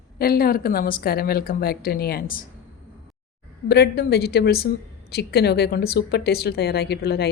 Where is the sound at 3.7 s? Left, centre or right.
Left.